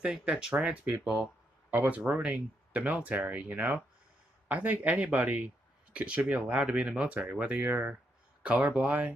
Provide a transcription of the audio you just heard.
Think that trans people are what's ruining the military, you know? I think anybody should be allowed to be in the military, whether you're colorblind.